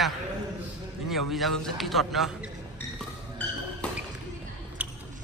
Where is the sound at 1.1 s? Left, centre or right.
Centre.